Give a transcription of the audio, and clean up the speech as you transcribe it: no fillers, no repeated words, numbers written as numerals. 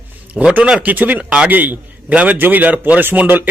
ঘটনার কিছুদিন আগেই গ্রামের জমিদার পরেশ মণ্ডল।